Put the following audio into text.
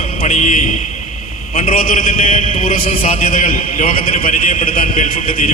പണിയുകയും മൺറോതുരുത്തിന്റെ tourism സാധ്യതകൾ ലോകത്തിന് പരിചയപ്പെടുത്താൻ ബെൽഫുഡ്.